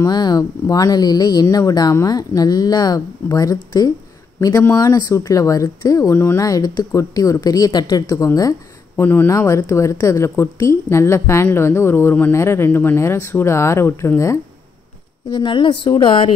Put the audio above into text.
நம்ம வாணலியில் எண்ணெய் விடாமல் நல்லா வறுத்து, மிதமான சூட்டில் வறுத்து ஒன்று ஒன்றா எடுத்து கொட்டி, ஒரு பெரிய தட்டு எடுத்துக்கோங்க. ஒன்று ஒன்றா வறுத்து வறுத்து அதில் கொட்டி நல்லா ஃபேனில் வந்து ஒரு மணி நேரம் 2 மணி நேரம் சூடு ஆற விட்டுருங்க. இது நல்லா சூடு ஆறி.